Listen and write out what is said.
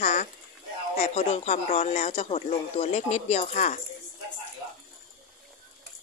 แต่พอโดนความร้อนแล้วจะหดลงตัวเล็กนิดเดียวค่ะ